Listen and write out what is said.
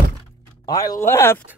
I left.